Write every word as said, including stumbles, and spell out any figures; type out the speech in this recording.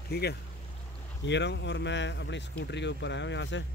ठीक है, ये रहा हूँ और मैं अपनी स्कूटरी के ऊपर आया हूँ यहाँ से।